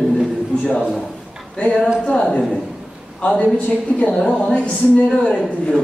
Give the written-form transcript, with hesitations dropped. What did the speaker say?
Yüce Allah. Ve yarattı Adem'i. Adem'i çekti kenara, ona isimleri öğretti diyor.